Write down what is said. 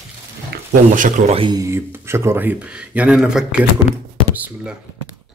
والله شكله رهيب، شكله رهيب. يعني أنا أفكر يكون، بسم الله.